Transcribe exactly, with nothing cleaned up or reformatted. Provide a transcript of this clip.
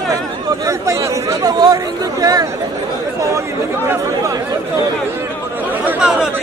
ಸ್ವಲ್ಪ.